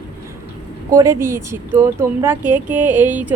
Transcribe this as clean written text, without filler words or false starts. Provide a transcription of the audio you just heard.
করে দিয়েছি। তো তোমরা কে কে এই